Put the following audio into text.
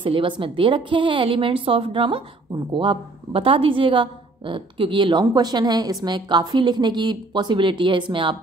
Syllabus में दे रखे हैं elements of drama, उनको आप बता दीजिएगा, क्योंकि ये लॉन्ग क्वेश्चन है, इसमें काफ़ी लिखने की पॉसिबिलिटी है, इसमें आप।